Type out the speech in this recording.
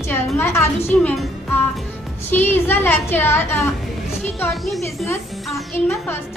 My Arushi ma'am, she is a lecturer. She taught me business in my first